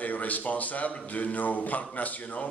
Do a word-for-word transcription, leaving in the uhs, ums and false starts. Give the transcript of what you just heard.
Est responsable de nos parcs nationaux.